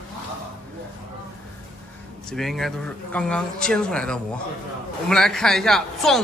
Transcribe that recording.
这边应该都是刚刚煎出来的馍。我们来看一下壮。